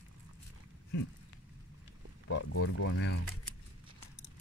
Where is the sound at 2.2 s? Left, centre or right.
Left.